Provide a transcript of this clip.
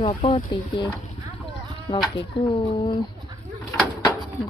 Rồi bơ tí chị lo cái cu.